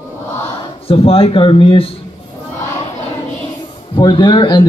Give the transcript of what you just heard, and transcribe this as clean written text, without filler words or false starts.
Safai Karmis for their and